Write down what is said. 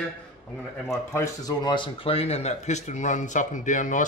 And my post is all nice and clean, and that piston runs up and down nice.